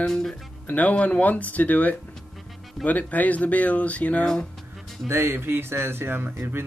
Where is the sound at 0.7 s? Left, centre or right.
Left.